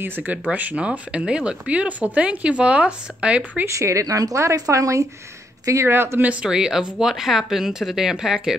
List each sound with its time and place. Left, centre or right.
0.0 s speech: right
0.7 s speech: right
3.6 s speech: right
5.9 s speech: right
6.4 s speech: centre